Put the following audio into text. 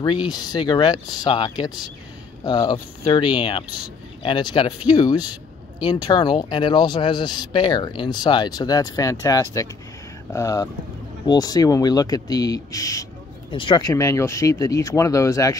Three cigarette sockets of 30 amps, and it's got a fuse internal, and it also has a spare inside, so that's fantastic. We'll see when we look at the instruction manual sheet that each one of those actually